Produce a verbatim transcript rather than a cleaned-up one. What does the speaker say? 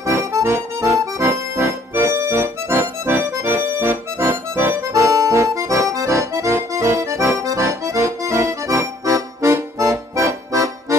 (no speech)